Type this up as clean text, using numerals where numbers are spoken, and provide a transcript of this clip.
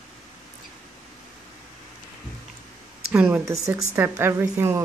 And with the sixth step, everything will